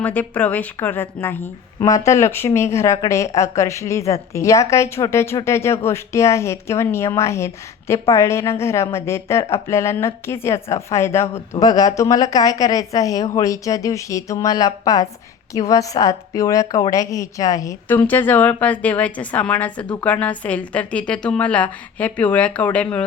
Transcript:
मध्ये प्रवेश करत नाही. माता लक्ष्मी घराकडे आकर्षली जाते. या काही छोट्या छोट्या ज्या गोष्टी आहेत किंवा नियम आहेत ते पाळले ना घरामध्ये तर आपल्याला नक्कीच याचा फायदा होतो. बघा, तुम्हाला काय करायचं आहे, होळीच्या दिवशी तुम्हाला 5 किंवा 7 पिवळ्या कवड्या घ्यायच्या आहेत. तुमच्या जवळपास देवाच्या सामानाचं दुकान असेल तर तिथे तुम्हाला ह्या पिवळ्या कवड्या मिळून.